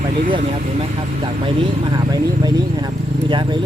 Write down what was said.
ไปเรื่อยๆนะครับเห็นไหมครับจากใบนี้มาหาใบนี้ใบนี้นะครับคือย้ายไป